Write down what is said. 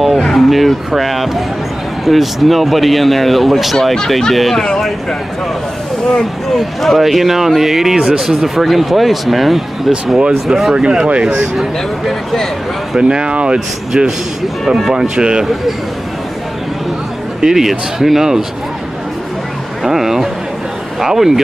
New crap. There's nobody in there that looks like they did. But you know, in the 80s, this is the friggin' place, man. This was the friggin' place. But now it's just a bunch of idiots. Who knows? I don't know. I wouldn't go.